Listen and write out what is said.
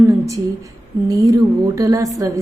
నుంచి నీరు ఊటలా.